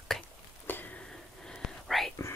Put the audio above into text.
Okay. Right.